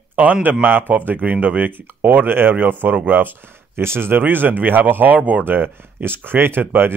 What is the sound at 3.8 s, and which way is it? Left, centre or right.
A man's voice, right.